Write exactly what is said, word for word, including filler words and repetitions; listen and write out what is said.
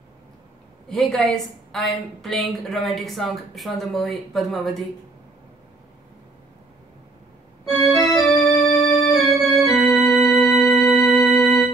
Hey guys, I'm playing romantic song from the movie Padmavati.